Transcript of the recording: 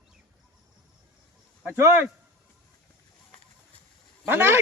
আচ্ছা। বানাই।